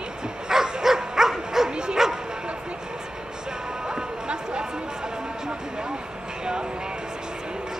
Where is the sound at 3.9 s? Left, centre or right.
Right.